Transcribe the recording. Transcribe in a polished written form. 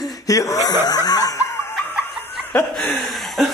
Hier.